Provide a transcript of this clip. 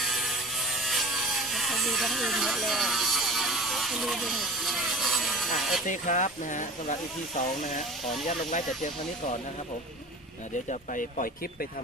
เขาดูทั้งอื่นหมดแล้ว ไปดูเบื้องหลัง อ่ะโอเคครับนะฮะสำหรับ EP 2นะฮะขออนุญาตลงไลฟ์แต่เพียงเท่านี้ก่อนนะครับผม เดี๋ยวจะไปปล่อยคลิปไปทำ